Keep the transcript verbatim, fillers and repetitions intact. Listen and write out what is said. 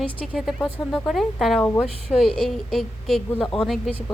মিষ্টি খেতে পছন্দ করে তারা অবশ্যই এই এই কেকগুলো অনেক বেশি।